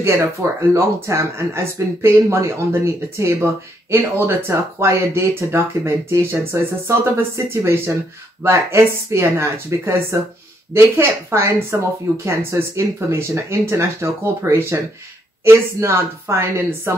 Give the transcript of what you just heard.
Together for a long time and has been paying money underneath the table in order to acquire data documentation. So it's a sort of a situation by espionage because they can't find some of you Cancers information. An international corporation is not finding some.